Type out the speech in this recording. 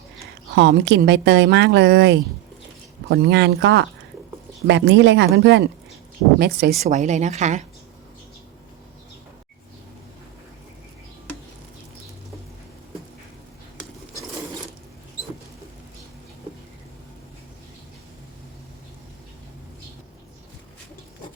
หอมกลิ่นใบเตยมากเลย ผลงานก็ แบบนี้เลยค่ะเพื่อนๆ เม็ดสวยๆเลยนะคะ